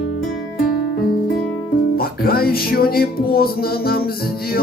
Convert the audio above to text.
Пока еще не поздно нам сделать.